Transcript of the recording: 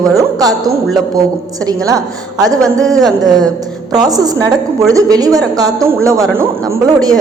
வரும், காற்றும் உள்ளே போகும். சரிங்களா? அது வந்து அந்த ப்ராசஸ் நடக்கும் பொழுது வெளிவர காற்றும் உள்ளே வரணும், நம்மளுடைய.